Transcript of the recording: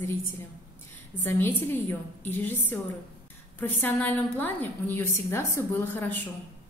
Зрителям. Заметили ее и режиссеры. В профессиональном плане у нее всегда все было хорошо.